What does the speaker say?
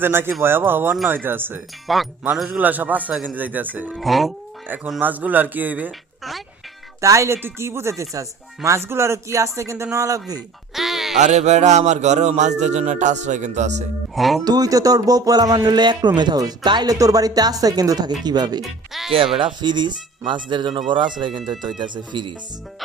নাকি ভয়াবহ বন্যা হইতেছে, মানুষগুলা সব আশ্রয় কিনতে যাইতেছে। এখন মাছগুলো আর কি হইবে? তাইলে তুই কি বুঝাতে চাস, মাছগুলো আরো কি আসছে কিন্তু নেওয়া লাগবে? আরে বেড়া, আমার ঘরেও মাছদের জন্য একটা আশ্রয় কিন্তু আছে। তুই তো তোর বউ পোলা মানুলে এক রুমে থাকস, তাইলে তোর বাড়িতে আশ্রয় কেন্দ্র থাকে কিভাবে? কে বেড়া, ফ্রিজ। মাছদের জন্য বড় আশ্রয় কিন্তু হইতেছে ফ্রিজ।